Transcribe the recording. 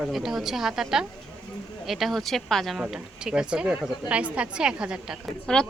এটা হচ্ছে হাতাটা, এটা হচ্ছে পাজামাটা, ঠিক আছে। প্রাইস থাকছে 1000 টাকা।